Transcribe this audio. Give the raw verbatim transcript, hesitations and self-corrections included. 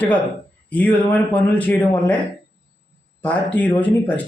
కాదు, ఈ విధమైన పనులు చేయడం వల్లే పార్టీ ఈ రోజు నీ పరిస్థితి.